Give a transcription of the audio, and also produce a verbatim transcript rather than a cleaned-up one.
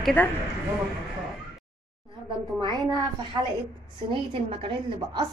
كده. النهارده انتوا معانا في حلقة صينية المكاريل بأسرع.